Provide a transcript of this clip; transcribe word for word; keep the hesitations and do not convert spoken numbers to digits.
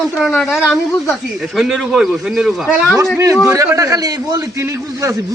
যন্ত্রণাটা আমি বুঝতাছি। সৈন্য রূপ হইব, সৈন্য রূপা। দশ তাহলে আপনি কি মিনিট ধরে বেটা খালি এই বলি তিনি খুঁজতাছি।